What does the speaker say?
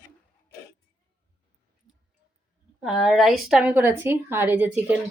আর রাইসটা আমি করেছি, আর এই যে চিকেন।